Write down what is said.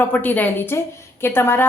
Property રહેલી છે કે તમારા.